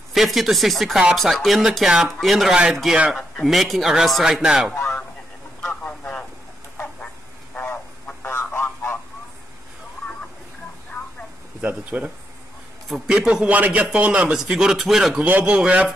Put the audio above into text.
50 to 60 cops are in the camp, in riot gear, making arrests right now. Is that the Twitter? For people who want to get phone numbers, if you go to Twitter, Global Rev.